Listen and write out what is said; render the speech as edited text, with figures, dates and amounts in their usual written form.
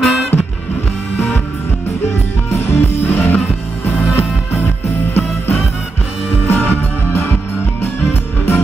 (no speech)